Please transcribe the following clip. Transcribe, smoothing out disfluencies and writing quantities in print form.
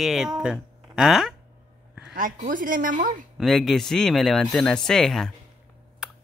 Esto. ¿Ah? Acúsile, mi amor. Mira que sí, me levanté una ceja.